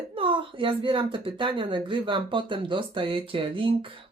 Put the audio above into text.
No, ja zbieram te pytania, nagrywam, potem dostajecie link.